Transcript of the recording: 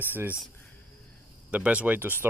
This is the best way to store.